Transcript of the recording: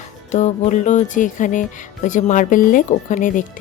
তো বললো যে এখানে ওই যে মার্বেল লেক, ওখানে দেখতে।